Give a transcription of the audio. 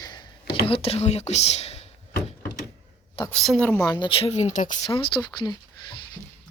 Його треба якось. Так, все нормально. Чого він так сам стовкнув?